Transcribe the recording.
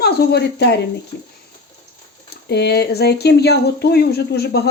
Нас говорять тереники, за яким я готую вже дуже багато.